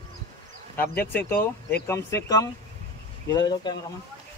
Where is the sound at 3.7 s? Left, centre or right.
Centre.